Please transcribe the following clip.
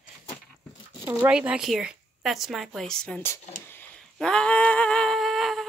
Right back here. That's my placement. Ah!